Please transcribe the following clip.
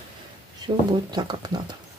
Все будет так, как надо.